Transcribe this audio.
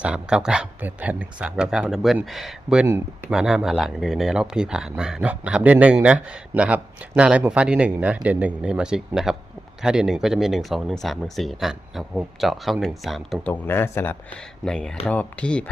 399 88 1399นะเบิ้ลเบิ้ลมาหน้ามาหลังเลยในรอบที่ผ่านมาเนาะนะครับเด่นหนึ่งนะครับหน้าไลฟ์ผมฟาดที่1นะเด่น1ในมาชิกนะครับค่าเด่น1ก็จะมี 1 2 1 3 1 4นะครับผมเจาะเข้า 1 3 ตรงๆนะสลับในรอบที่